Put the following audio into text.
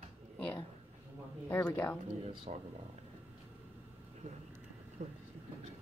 Yeah. There we go. What are you guys talking about?